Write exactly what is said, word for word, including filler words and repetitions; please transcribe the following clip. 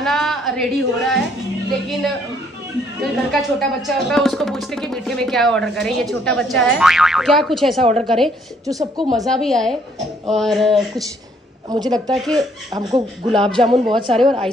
खाना रेडी हो रहा है, लेकिन जो घर का छोटा बच्चा होता है उसको पूछते कि मीठे में क्या ऑर्डर करें। ये छोटा बच्चा है, क्या कुछ ऐसा ऑर्डर करें जो सबको मज़ा भी आए। और कुछ मुझे लगता है कि हमको गुलाब जामुन बहुत सारे और आइस।